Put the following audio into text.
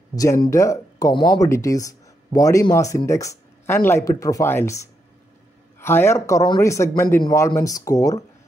gender, comorbidities, body mass index, and lipid profiles. Higher coronary segment involvement score,